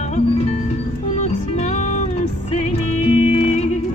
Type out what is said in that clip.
Unutmam seni.